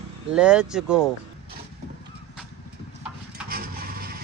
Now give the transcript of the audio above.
Let's go.